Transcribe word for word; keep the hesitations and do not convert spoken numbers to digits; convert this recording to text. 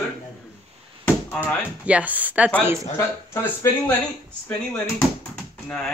All right. Yes, that's easy. try, Try, try the spinning Lenny. Spinning Lenny. Nice.